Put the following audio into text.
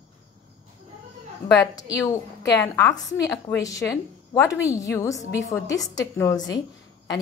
But you can ask me a question, what we use before this technology, and